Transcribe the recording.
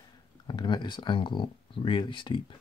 I'm going to make this angle really steep.